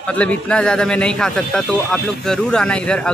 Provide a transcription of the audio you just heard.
मतलब इतना ज़्यादा मैं नहीं खा सकता। तो आप लोग ज़रूर आना इधर।